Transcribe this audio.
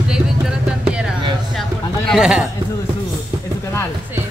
David Jonathan Viera, o sea, por Anda grabando en su canal. Sí.